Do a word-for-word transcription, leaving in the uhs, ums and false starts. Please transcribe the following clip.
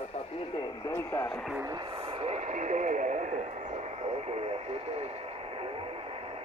Alfa siete, Delta, Juliet, dos cinco nueve, adelante. Ok, A siete.